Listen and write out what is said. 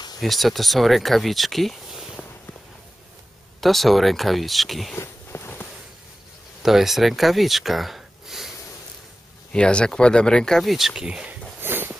Wiesz, co to są rękawiczki? To są rękawiczki. To jest rękawiczka. Ja zakładam rękawiczki.